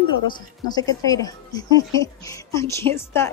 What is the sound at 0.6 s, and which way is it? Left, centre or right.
Speech, centre.